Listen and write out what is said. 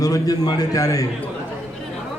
મનોરંજન મળે ત્યારે.